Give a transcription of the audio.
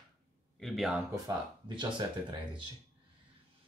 Il bianco fa 17-13.